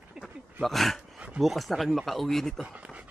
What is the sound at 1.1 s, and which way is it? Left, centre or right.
Dog, right.